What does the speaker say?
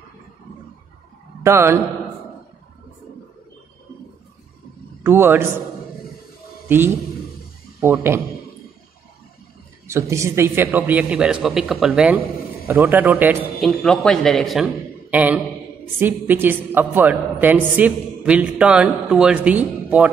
turn towards the port end. So this is the effect of reactive gyroscopic couple. When rotor rotates in clockwise direction and ship pitches upward, then ship will turn towards the port.